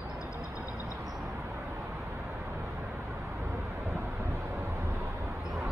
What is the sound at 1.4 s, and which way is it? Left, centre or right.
Vehicle, right.